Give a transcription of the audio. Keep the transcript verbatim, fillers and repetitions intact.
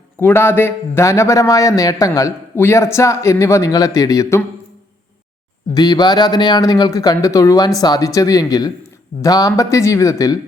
കൂടാതെ ധനപരമായ നേട്ടങ്ങൾ, ഉയർച്ച എന്നിവ നിങ്ങളെ തേടിയെത്തും. ദീപാരാധനയാണ് നിങ്ങൾക്ക് കണ്ടു തൊഴുവാൻ സാധിച്ചത് എങ്കിൽ ദാമ്പത്യ ജീവിതത്തിൽ.